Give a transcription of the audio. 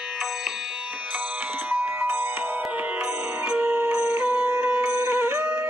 (no speech)